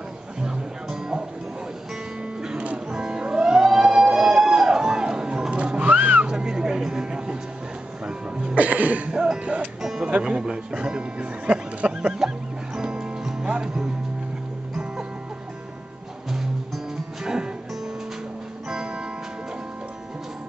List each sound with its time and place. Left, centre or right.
0.4 s music: centre
2.5 s music: right
2.9 s music: centre; by 6.2 s right
6.2 s dog: centre
8.0 s music: centre
8.5 s cough: right
9.1 s music: centre
9.8 s music: centre
10.0 s music: right
16.3 s music: centre
18.7 s music: centre